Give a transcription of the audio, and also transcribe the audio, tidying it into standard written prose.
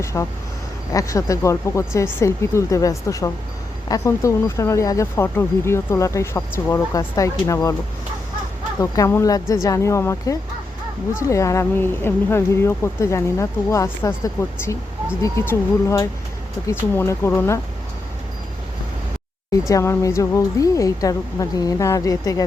সব একসাথে গল্প করছে, সেলফি তুলতে ব্যস্ত সব। এখন তো অনুষ্ঠান বাড়ি আগে ফটো ভিডিও তোলাটাই সবচেয়ে বড় কাজ, তাই কিনা বলো? তো কেমন লাগছে জানিও আমাকে, বুঝলে? আর আমি এমনিভাবে ভিডিও করতে জানি না, তবুও আস্তে আস্তে করছি। যদি কিছু ভুল হয় তো কিছু মনে করো না। এই যে আমার মেজো বৌদি, এইটার মানে এনার এতে গেছে।